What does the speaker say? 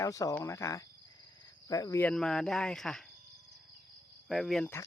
92 นะคะ แวะเวียนมาได้ค่ะ แวะเวียนทัก